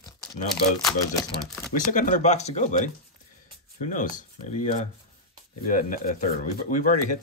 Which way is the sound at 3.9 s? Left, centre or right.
Left.